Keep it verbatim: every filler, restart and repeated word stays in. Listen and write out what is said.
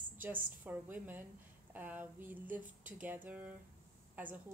Just for women. Uh, we lived together as a whole.